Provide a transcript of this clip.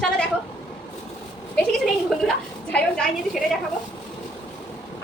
চলো দেখো, বেশি কিছু নেই বন্ধুরা, যাই হোক যাই নিয়েছি সেটাই দেখাবো।